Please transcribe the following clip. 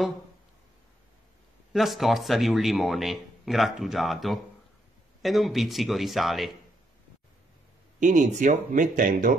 La scorza di un limone grattugiato ed un pizzico di sale. Inizio mettendo